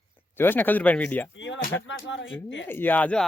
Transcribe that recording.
જોશ ને ખજૂરભાઈ વિડિયા? યા જો.